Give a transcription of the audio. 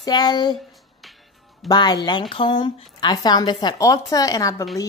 By Lancome. I found this at Ulta and I believe